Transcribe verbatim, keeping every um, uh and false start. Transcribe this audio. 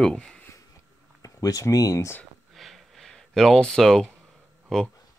Which means it also oh,